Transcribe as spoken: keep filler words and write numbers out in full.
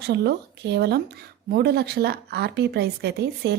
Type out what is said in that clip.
ఆక్షన్లో కేవలం మూడు లక్షల ఆర్పీ ప్రైస్కి అయితే సేల్.